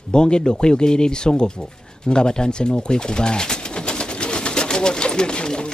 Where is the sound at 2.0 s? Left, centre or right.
Left.